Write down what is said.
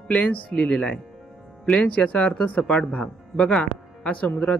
Planes लिहिलेला आहे. Planes याचा अर्थ सपाट भाग. बघा, हा समुद्रा.